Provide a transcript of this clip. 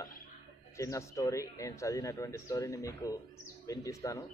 చిన్న స్టోరీ, నేను చదివినటువంటి స్టోరీని మీకు వినిపిస్తాను.